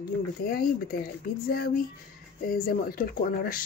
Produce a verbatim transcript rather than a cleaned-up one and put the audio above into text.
العجين بتاعي بتاع البيتزا، زي ما قلت لكم أنا رش.